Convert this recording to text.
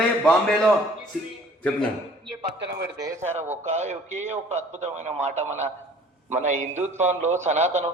బాంబేలో చెప్పినాను. పక్కన పెడితే సార్, ఒకే ఒక అద్భుతమైన మాట మన హిందుత్వంలో సనాతన.